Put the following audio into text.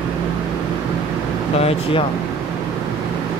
3月7号。